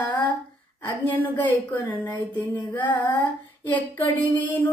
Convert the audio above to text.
ఆజ్ఞను గైకొననైతినిగా. ఎక్కడివి?